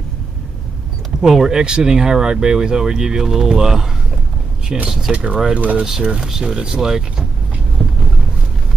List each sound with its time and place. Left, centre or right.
1.2 s speech: centre
4.8 s speech: centre
5.1 s speech: right
6.2 s speech: centre
7.8 s boat: centre